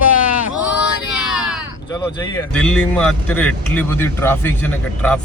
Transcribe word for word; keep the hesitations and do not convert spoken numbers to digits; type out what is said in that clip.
ચલો જઈએ. દિલ્હીમાં અત્યારે એટલી બધી ટ્રાફિક છે ને કે ટ્રાફિક.